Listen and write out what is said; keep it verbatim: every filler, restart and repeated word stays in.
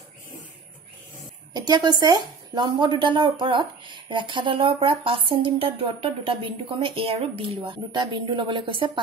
এতিয়া কৈছে লম্ব দুডালৰ ওপৰত ৰেখাডালৰ পৰা পাঁচ চেণ্টিমিটাৰ দূৰত্বত দুটা বিন্দু ক্ৰমে এ আৰু বি লোৱা। দুটা বিন্দু ল'বলৈ কৈছে।